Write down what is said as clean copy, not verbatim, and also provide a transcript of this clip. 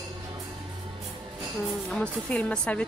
Jag måste filma.